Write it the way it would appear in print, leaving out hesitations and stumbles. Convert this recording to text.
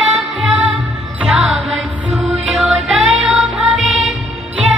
यावत् सूर्योदयो भवेत्।